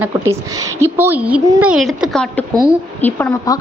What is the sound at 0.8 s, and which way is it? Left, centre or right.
A woman's voice, centre.